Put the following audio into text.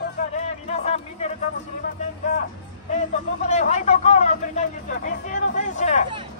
とかで皆さん見てるかもしれませんが、ここでファイトコールを送りたいんですよ。ビシエド選手。